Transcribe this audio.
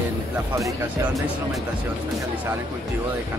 En la fabricación de instrumentación especializada en el cultivo de